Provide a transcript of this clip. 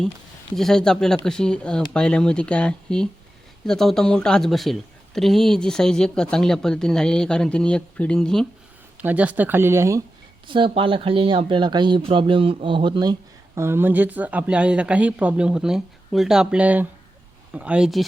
हिची साईज आपल्याला कशी पाहायला मिळते का, ही हिचा चौथा मोल्ट आज बसेल. तरीही हिची साईज एक चांगल्या पद्धतीने झालेली आहे, कारण तिने एक फिडिंग ही जास्त खाल्लेली आहे. तसं पाला खाल्ल्याने आपल्याला काही प्रॉब्लेम होत नाही, म्हणजेच आपल्या आळीला काही प्रॉब्लेम होत नाही. उलटा आपल्या आळीची.